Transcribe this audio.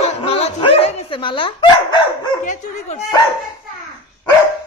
মালা চুরি হয়ে গেছে। মালা কে চুরি করছে?